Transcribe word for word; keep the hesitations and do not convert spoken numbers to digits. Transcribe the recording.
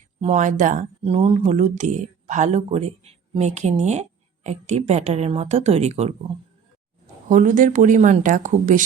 ময়দা, নুন, হলুদ দিয়ে ভালো করে মেখে নিয়ে একটি ব্যাটারের মতো তৈরি করব। হলুদের পরিমাণটা খুব বেশি।